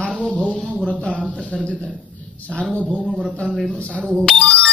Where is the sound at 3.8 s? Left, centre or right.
Left.